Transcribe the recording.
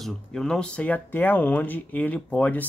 Eu não sei até onde ele pode.